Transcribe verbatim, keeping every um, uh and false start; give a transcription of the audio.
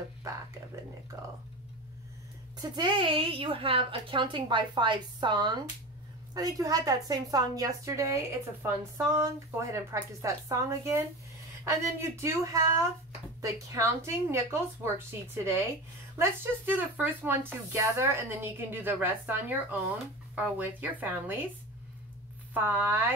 The back of the nickel. Today you have a counting by five song. I think you had that same song yesterday. It's a fun song. Go ahead and practice that song again. And then you do have the Counting Nickels worksheet today. Let's just do the first one together, and then you can do the rest on your own or with your families. Five.